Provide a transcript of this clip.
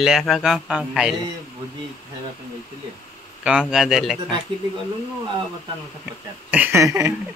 ବାପା, କଣ କଣ ଖାଇଲେ? ଭୋଜି ଖାଇବା ପାଇଁ ଯାଇଥିଲି। କଣ କଣ ଦେଲେ? ଡାକିଲି, ଗଲୁନୁ, ଆଉ ବର୍ତ୍ତମାନ ମତେ ପଚାରୁଛୁ।